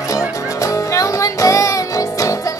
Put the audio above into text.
Now and then we seem to.